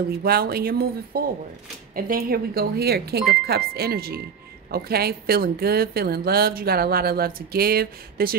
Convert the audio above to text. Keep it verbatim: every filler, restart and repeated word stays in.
Well, and you're moving forward. And then here we go here, King of Cups energy. Okay, feeling good, feeling loved. You got a lot of love to give. This is